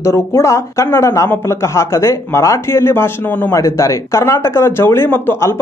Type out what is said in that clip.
ಕೂಡ ಕನ್ನಡ ನಾಮಫಲಕ ಹಾಕದೆ ಮರಾಠಿಯಲ್ಲಿ ಭಾಷಣವನ್ನು ಮಾಡಿದ್ದಾರೆ. ಕರ್ನಾಟಕದ ಜವಳಿ ಮತ್ತು ಅಲ್ಪ